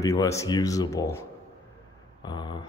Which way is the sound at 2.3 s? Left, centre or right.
Centre.